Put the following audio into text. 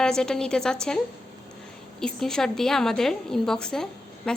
যেটা নিতে চাচ্ছেন স্ক্রিনশট দিয়ে আমাদের ইনবক্সে।